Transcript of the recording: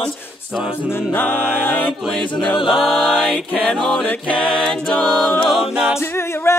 Stars in the night, blazing their light, can't hold a candle, no, not to your.